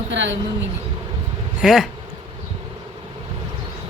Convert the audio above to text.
કરાવે મમ્મીને. હે.